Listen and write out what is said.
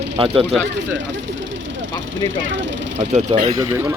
আচ্ছা আচ্ছা। 5 মিনিট। আচ্ছা আচ্ছা, এই যে দেখুন।